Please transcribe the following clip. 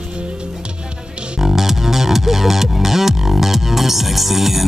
I'm sexy and